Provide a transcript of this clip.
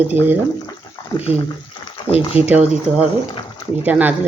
দিয়ে দিলাম ঘি। এই ঘিটাও দিতে হবে, ঘিটা না দিলে।